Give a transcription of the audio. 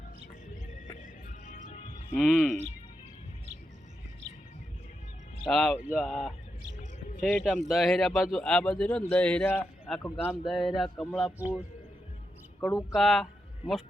તળાવ જો આ ઠેઠ આમ દહેરા બાજુ, આ બાજુ રહ્યો ને દહેરા, આખું ગામ દહેરા, કમળાપુર, કડુકા, મોસ્ટ.